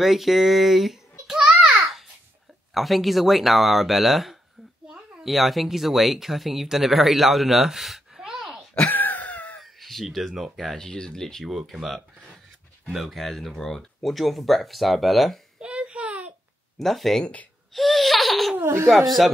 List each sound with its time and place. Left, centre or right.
0.0 s speech: centre
1.2 s a sound: centre
2.7 s speech: centre
4.8 s a sound: centre
5.2 s speech: centre
8.8 s a sound: left
9.6 s speech: centre
10.9 s speech: centre
11.4 s speech: centre
15.6 s a sound: right
16.7 s speech: centre
17.2 s speech: left
17.7 s laughter: centre
18.9 s speech: centre